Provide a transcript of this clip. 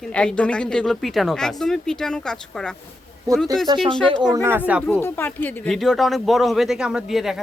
একদমই কিন্তু এগুলো পিটানো কাজ, একদমই পিটানো কাজ করা। প্রত্যেকটার সঙ্গে ওড়না আছে আপু। দ্রুত পাঠিয়ে দিবেন। ভিডিওটা অনেক বড় হবে দেখে আমরা দিয়ে দেখা।